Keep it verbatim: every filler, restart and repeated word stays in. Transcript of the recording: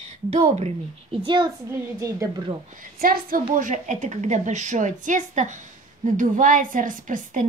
Добрыми и делайте для людей добро. Царство Божие – это когда большое тесто надувается, распространяется.